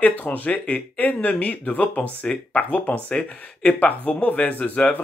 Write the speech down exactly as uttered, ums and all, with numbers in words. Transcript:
Étrangers et ennemis de vos pensées, par vos pensées et par vos mauvaises œuvres.